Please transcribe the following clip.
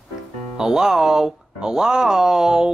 Hello? Hello?